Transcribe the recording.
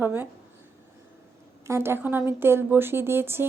হবে। অ্যান্ড এখন আমি তেল বসিয়ে দিয়েছি।